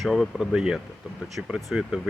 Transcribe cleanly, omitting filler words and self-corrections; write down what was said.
Що ви продаєте? Тобто, чи працюєте ви